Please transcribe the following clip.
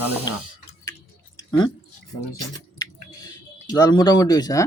হুম, জাল মোটামুটি হয়েছে। হ্যাঁ।